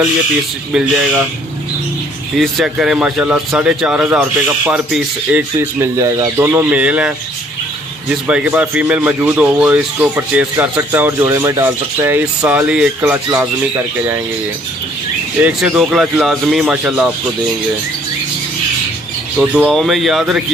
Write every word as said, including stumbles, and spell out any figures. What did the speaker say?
ये पीस मिल जाएगा। Piece check करें, माशाल्लाह, साढ़े चार हज़ार रुपये का पर पीस, एक पीस मिल जाएगा। दोनों मेल हैं। जिस भाई के पास फीमेल मौजूद हो, वो इसको परचेज़ कर सकता है और जोड़े में डाल सकता है। इस साल ही एक क्लच लाजमी करके जाएंगे। ये एक से दो क्लच लाजमी माशाल्लाह आपको देंगे। तो दुआओं में याद रखिए।